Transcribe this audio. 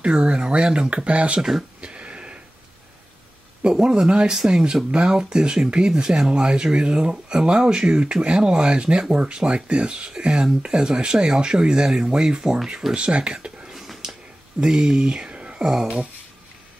And a random capacitor. But one of the nice things about this impedance analyzer is it allows you to analyze networks like this. And as I say, I'll show you that in waveforms for a second. The